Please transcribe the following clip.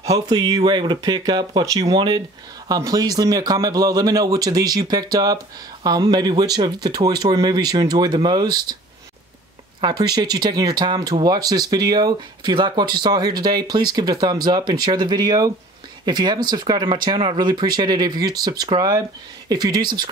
Hopefully you were able to pick up what you wanted. Please leave me a comment below. Let me know which of these you picked up. Maybe which of the Toy Story movies you enjoyed the most. I appreciate you taking your time to watch this video. If you like what you saw here today, please give it a thumbs up and share the video. If you haven't subscribed to my channel, I'd really appreciate it if you'd subscribe. If you do subscribe,